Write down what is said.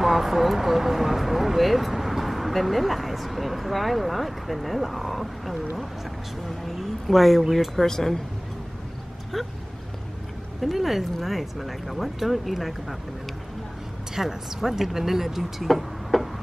Waffle, golden waffle with vanilla ice cream, because I like vanilla a lot actually. Why are you a weird person? Huh? Vanilla is nice, Malaika. What don't you like about vanilla? Tell us, what did vanilla do to you?